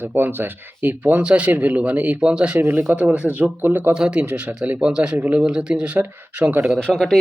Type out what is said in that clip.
50। এই 50-এর ভ্যালু মানে এই 50-এর ভ্যালু কত বলেছে? যোগ করলে কত হয়? 360। তাহলে 50-এর ভ্যালু বলছে 360। সংখ্যাটা কত? সংখ্যাটা।